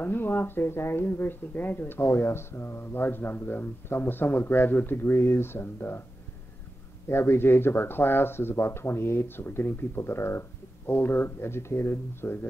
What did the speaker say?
New officers are university graduates. Oh yes, a large number of them. Some with graduate degrees, and average age of our class is about 28, so we're getting people that are older, educated, so